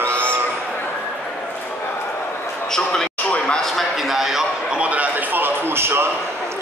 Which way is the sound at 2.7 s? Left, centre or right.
Centre.